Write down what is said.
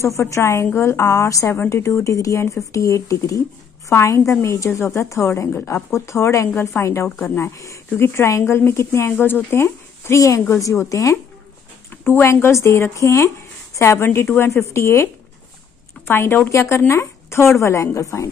Of a triangle are 72 degree and 58 degree. Find the measures of the third angle. आपको third angle find out करना है, क्योंकि triangle में कितने angles होते हैं, 3 एंगल्स ही होते हैं। 2 एंगल्स दे रखे हैं 72 and 58। Find out क्या करना है, थर्ड वाला एंगल फाइंड।